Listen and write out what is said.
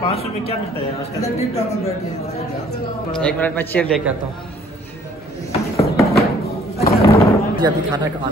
500 में क्या मिलता है आजकल? एक मिनट मैं चेयर लेके आता हूँ। अभी खाना।